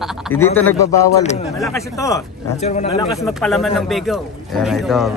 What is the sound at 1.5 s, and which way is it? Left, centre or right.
Speech, centre.